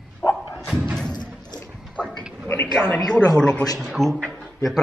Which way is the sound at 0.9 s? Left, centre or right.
Centre.